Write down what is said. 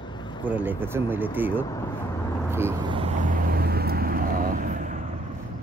कुरा ल्याएको चाहिँ मैले त्यही हो कि।